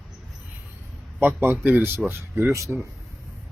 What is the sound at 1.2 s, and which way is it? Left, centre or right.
Speech, right.